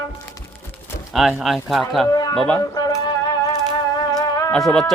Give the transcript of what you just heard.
আয় আয়, খা খা বাবা, আসো বাচ্চা।